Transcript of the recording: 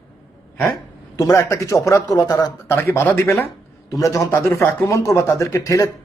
হ্যাঁ, তোমরা একটা কিছু অপরাধ করবা, তারা কি বাধা দিবে না? তোমরা যখন তাদের উপর আক্রমণ করবা, তাদেরকে ঠেলে।